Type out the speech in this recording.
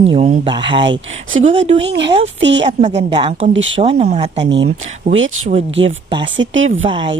Inyong bahay. Siguraduhin healthy at maganda ang kondisyon ng mga tanim, which would give positive vibes.